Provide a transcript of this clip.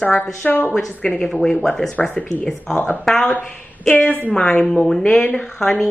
Star of the show, which is going to give away what this recipe is all about, is my Monin honey.